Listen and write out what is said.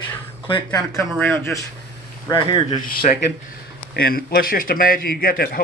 Clint, kind of come around just right here just a second. And let's just imagine you got that